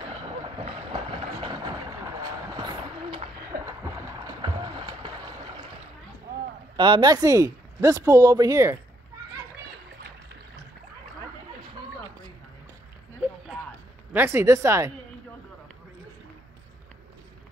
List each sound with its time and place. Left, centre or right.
0.2 s vehicle: right
3.6 s boat: centre
6.8 s speech: centre
14.1 s speech: centre